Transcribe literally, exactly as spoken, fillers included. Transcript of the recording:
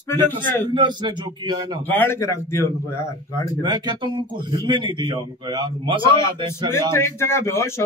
लेकिन स्पिनर्स ने जो किया है ना, गाड़ के रख दिया उनको यार, गाड़ के। मैं कहता हूँ उनको हिलने नहीं दिया उनको यार, मजा आया देखकर यार। एक जगह बेहोश।